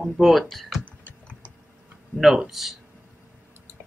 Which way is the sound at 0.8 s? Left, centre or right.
Left.